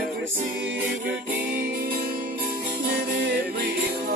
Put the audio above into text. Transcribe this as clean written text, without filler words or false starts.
Savior King, let every